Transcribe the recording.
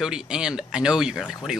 Cody, and I know you're like, what are you